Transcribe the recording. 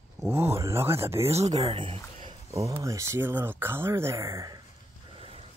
Oh, look at the basil garden. Oh, I see a little color there.